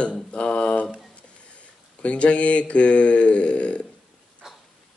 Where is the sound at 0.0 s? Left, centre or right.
Left.